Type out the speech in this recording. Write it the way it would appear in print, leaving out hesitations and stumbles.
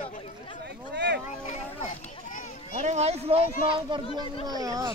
अरे भाई स्लो खराब कर दिया मेरा यार।